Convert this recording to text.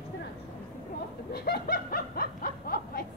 Šta radiš? Mislim, prosto. Ovaj.